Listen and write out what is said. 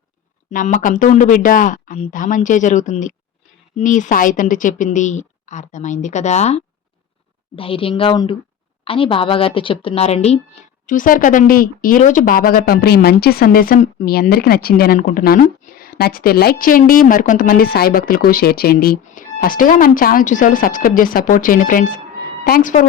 నమ్మకంతో ఉండు బిడ్డ, అంతా మంచే జరుగుతుంది. నీ సాయి తండ్రి చెప్పింది అర్థమైంది కదా, ధైర్యంగా ఉండు అని బాబాగారితో చెప్తున్నారండి. చూశారు కదండి, ఈరోజు బాబాగారు పంపిన ఈ మంచి సందేశం మీ అందరికీ నచ్చింది అని అనుకుంటున్నాను. నచ్చితే లైక్ చేయండి, మరికొంతమంది సాయి భక్తులకు షేర్ చేయండి. ఫస్ట్గా మన ఛానల్ చూసేవాళ్ళు సబ్స్క్రైబ్ చేసి సపోర్ట్ చేయండి friends. Thanks for.